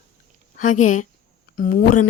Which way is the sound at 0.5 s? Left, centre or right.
Left.